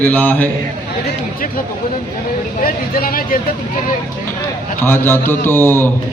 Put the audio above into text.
आहे. हा जातो तो.